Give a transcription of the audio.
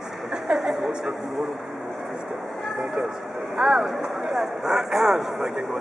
C'est pas plus gros non plus. J'ai fait un cas aussi. Ah ouais. J'ai fait un cas.